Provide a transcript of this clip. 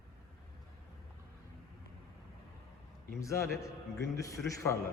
İmza led gündüz sürüş farları.